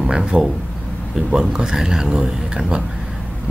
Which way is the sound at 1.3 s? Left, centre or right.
Centre.